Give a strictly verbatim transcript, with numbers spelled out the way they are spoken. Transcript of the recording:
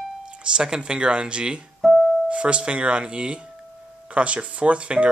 Second finger on G, first finger on E, cross your fourth finger.